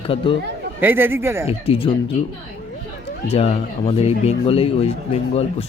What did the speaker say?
বিখ্যাত একটি জন্তু, যা আমাদের এই বেঙ্গলেই, ওয়েস্ট বেঙ্গল।